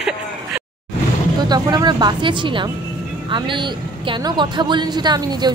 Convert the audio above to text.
তো তখন আমরা বাসে ছিলাম, আমি কেন কথা বলিনি সেটা আমি নিজেও।